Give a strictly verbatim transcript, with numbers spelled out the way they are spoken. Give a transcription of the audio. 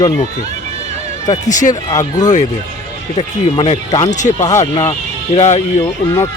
প্রজন্মকে। তা কিসের আগ্রহ এদের? এটা কি মানে টানছে পাহাড়, না এরা এই উন্নত?